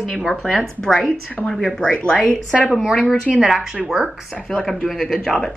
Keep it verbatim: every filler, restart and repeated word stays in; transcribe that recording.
Need more plants. Bright. I wanna be a bright light. Set up a morning routine that actually works. I feel like I'm doing a good job at